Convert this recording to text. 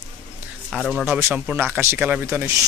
আর ওনাটা হবে সম্পূর্ণ আকাশি কালার ভিতরে, অনেক।